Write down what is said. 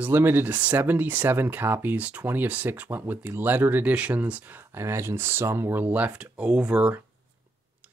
Was limited to 77 copies. 20 of 6 went with the lettered editions. I imagine some were left over.